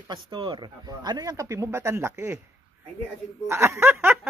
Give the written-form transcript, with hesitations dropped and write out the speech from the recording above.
Pastor, ano yung kape mo? Ba't ang laki? Ay, hindi, asin po.